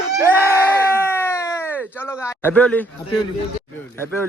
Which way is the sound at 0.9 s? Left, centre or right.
Centre.